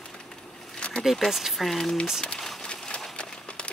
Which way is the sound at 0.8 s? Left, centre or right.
Left.